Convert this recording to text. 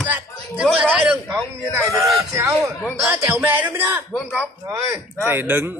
Thế có lại được. Không, như này thì nó chéo. Nó chéo mẹ nó mới đó. Vuông góc. Rồi. Thì đứng.